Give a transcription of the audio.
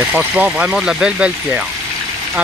Et franchement, vraiment de la belle, belle pierre.